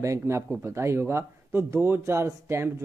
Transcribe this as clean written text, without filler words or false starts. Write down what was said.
Bank में आपको पता ही होगा। तो 2-4 स्टैंप जो।